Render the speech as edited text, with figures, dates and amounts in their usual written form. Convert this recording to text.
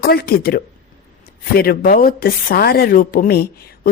ಕೊಲ್ತಿದ್ರು. ಫಿರ್ ಬಹುತ್ ಸಾರ ರೂಪ ಮೇ.